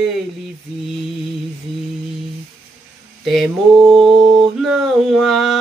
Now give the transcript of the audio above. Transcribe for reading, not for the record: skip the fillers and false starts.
Ele vive, temor não há.